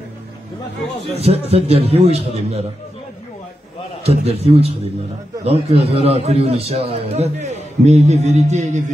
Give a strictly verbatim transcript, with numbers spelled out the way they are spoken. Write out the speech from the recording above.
تدرتي ويش خدمنا راه تدرتي ويش خدمنا راه. Donc ثرا كل يوم يساعة، mais les vérités les.